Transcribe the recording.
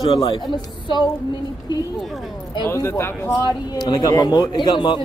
Your life. It was so many people, and we were partying. And I got my